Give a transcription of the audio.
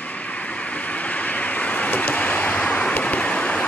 (no speech)